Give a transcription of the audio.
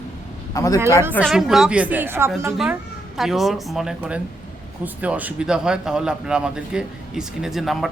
আমাদের কার্ডটা শো করে দিয়ে দেয়। আপনার যদি কেউ মনে করেন খুঁজতে অসুবিধা হয়, তাহলে আপনারা আমাদেরকে স্ক্রিনে যে নাম্বার।